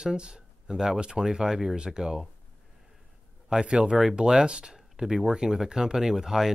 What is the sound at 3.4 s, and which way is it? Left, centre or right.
Speech, centre.